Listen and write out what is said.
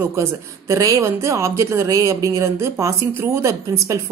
Focus. The ray வந்து ஆப்ஜெக்ட்ல ரே அப்படிங்கிறது வந்து passing through the principal.